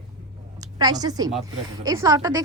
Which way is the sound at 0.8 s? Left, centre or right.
Centre.